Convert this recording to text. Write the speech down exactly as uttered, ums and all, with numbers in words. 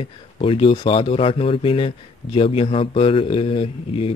और जो सात और आठ नंबर पिन है, जब यहाँ पर ये।